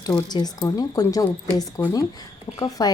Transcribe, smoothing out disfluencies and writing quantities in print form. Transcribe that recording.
Store చేసుకొని కొంచెం ఉప్పు వేసుకొని ఒక 5.